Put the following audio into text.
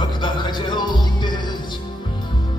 Когда хотел петь.